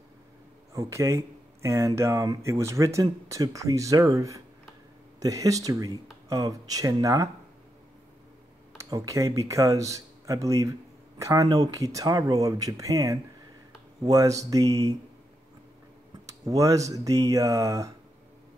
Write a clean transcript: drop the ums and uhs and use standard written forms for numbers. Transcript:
Okay, and it was written to preserve the history of China, okay, because I believe Kano Kitaro of Japan was the